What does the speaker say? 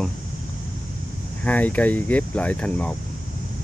Hai cây ghép lại thành một.